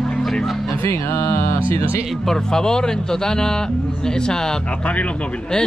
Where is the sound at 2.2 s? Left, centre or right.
Centre.